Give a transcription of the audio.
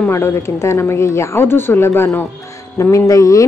ಮಾಡೋದಕ್ಕಿಂತ ನಮಗೆ ಯಾವುದು ಸುಲಭನೋ, ನಮ್ಮಿಂದ ಏನು.